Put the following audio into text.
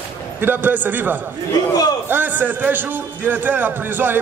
UDPS viva! Un certain jour, directeur ya prison.